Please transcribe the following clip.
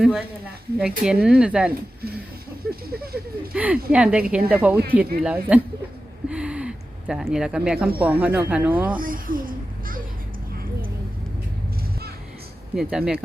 สวยนี่ล่ะ อยากเห็นว่าซั่น ยามใดก็เห็นแต่พออุทิศนี่แหล้วซั่น จ้ะนี่แหละก็แม่คำปองเขาเนาะค่ะเนาะ เนี่ยจ้ะแม่